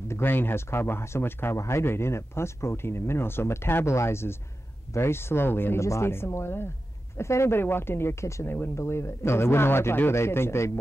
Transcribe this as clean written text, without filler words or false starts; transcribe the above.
The grain has so much carbohydrate in it, plus protein and minerals, so it metabolizes very slowly in the body. You just eat some more of that. If anybody walked into your kitchen, they wouldn't believe it. No, they wouldn't know what to do. They'd think they'd